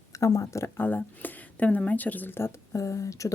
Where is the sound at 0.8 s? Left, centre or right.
Left.